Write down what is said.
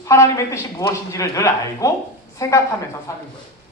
하나님의 뜻이 무엇인지를 늘 알고 생각하면서 사는 거예요.